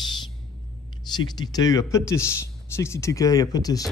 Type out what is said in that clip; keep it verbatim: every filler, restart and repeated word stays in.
sixty-two. I put this sixty-two K, I put this.